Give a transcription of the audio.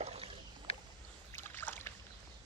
(no speech)